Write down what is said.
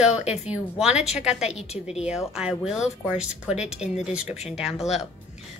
So if you want to check out that YouTube video, I will of course put it in the description down below.